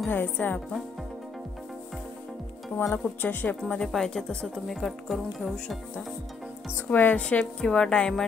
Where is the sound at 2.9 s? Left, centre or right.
Left.